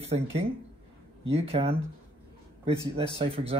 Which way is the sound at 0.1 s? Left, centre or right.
Right.